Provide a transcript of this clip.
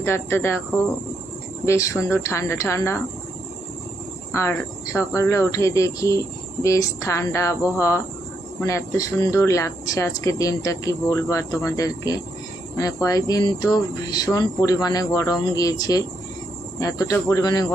ওয়েদারটা দেখো, বেশ সুন্দর ঠান্ডা ঠান্ডা। আর সকালবেলা উঠে দেখি বেশ ঠান্ডা আবহাওয়া, মানে এত সুন্দর লাগছে আজকে দিনটা, কি বলবো আর তোমাদেরকে। মানে কয়েকদিন তো ভীষণ পরিমাণে গরম গিয়েছে, এতটা পরিমাণে।